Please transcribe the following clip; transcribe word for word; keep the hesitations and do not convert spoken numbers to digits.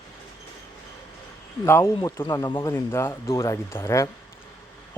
ನಾವು ಮತ್ತು ನನ್ನ ಮಗನಿಂದ ದೂರಾಗಿದ್ದಾರೆ.